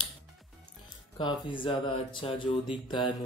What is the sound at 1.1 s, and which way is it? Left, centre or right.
Speech, left.